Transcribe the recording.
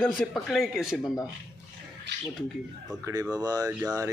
से पकड़े कैसे बंदा वठूं की? पकड़े बाबा जा।